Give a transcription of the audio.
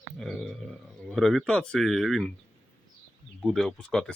В гравітації він буде опускатися.